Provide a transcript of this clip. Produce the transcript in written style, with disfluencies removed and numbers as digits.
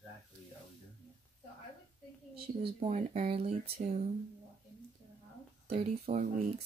Exactly are we doing it? So I was thinking we should She was born early too, 34 weeks.